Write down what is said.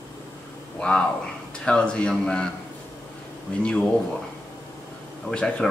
Wow, talented young man. Win you over. I wish I could have.